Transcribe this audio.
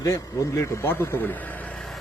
1 litre bottle ತಗೊಳ್ಳಿ.